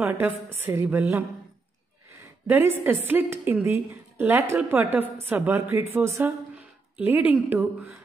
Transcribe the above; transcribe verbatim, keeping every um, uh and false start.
Part of cerebellum. There is a slit in the lateral part of subarcuate fossa leading to